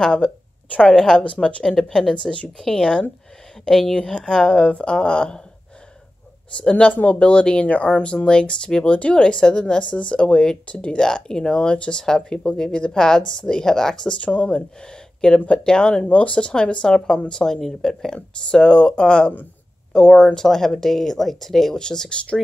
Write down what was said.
Try to have as much independence as you can, and you have enough mobility in your arms and legs to be able to do what I said, then this is a way to do that. You know, just have people give you the pads so that you have access to them and get them put down. And most of the time it's not a problem until I need a bedpan. So, or until I have a day like today, which is extremely